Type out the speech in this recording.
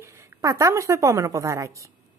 Πατάμε στο επόμενο ποδαράκι.